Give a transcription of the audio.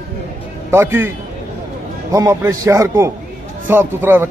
ताकि हम अपने शहर को साफ सुथरा रख।